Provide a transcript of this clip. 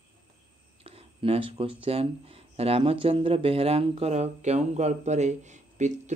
next question, Ramachandra ବେହେରାଙ୍କର କେଉଁ ଗଳ୍ପରେ ପିତୃ